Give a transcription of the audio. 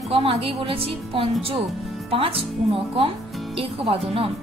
কম আগেই বলেছি, পঞ্চ 5 উনকম একবাদনম।